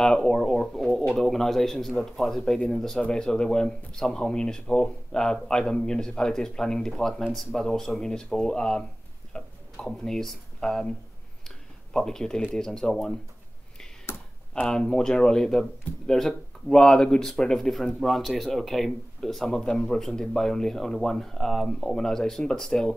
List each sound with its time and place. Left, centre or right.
0.0 s speech: centre
9.8 s speech: centre
11.4 s a sound: centre
12.5 s speech: centre
14.5 s speech: centre